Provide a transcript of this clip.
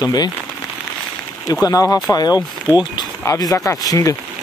Também. E o canal Rafael Porto, Aves da Caatinga.